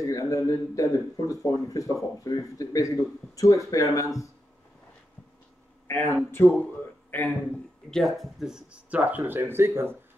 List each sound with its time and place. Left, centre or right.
0.0 s a man's voice: left
5.9 s speech: left
7.9 s speech: centre
8.9 s speech: right